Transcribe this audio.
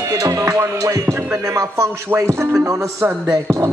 On the runway, tripping in my feng shui, sipping on a Sunday.